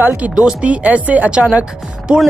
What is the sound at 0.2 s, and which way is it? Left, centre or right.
Speech, centre.